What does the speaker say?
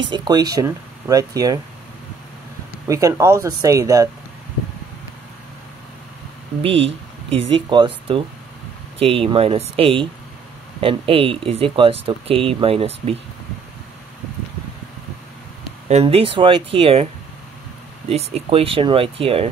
This equation right here, we can also say that B is equals to K minus A and A is equals to K minus B. And this right here, this equation right here,